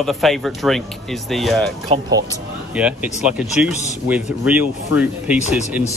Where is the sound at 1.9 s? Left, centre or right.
Centre.